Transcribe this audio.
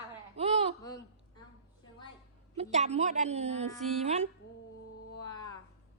โอ้ เบิ่ง เอาเชียงไว้ มันจำฮอดอันสีมัน กลัว